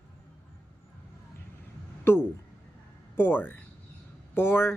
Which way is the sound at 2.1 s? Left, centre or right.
Left.